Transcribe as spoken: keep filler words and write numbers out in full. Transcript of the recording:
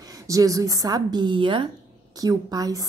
Jesus sabia que o Pai